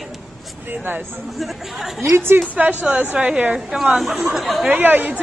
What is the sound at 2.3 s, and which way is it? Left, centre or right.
Speech, right.